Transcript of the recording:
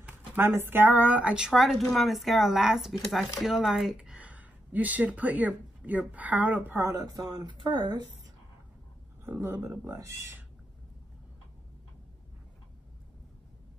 My mascara, I try to do my mascara last because I feel like you should put your powder products on first. A little bit of blush.